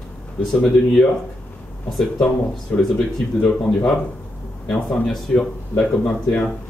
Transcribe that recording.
Le sommet de New York en septembre sur les objectifs de développement durable, et enfin bien sûr la COP21.